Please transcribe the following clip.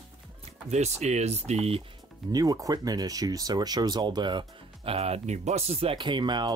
This is the new equipment issue, so it shows all the new buses that came out.